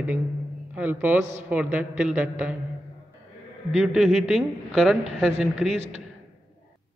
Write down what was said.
I'll pause for that till that time. Due to heating, current has increased.